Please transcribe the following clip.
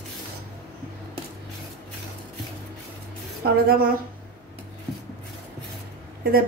அவ்வளோதாம்மா. இதை.